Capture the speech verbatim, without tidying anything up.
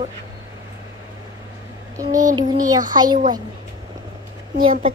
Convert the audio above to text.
Ini dunia haiwan. Ni yang.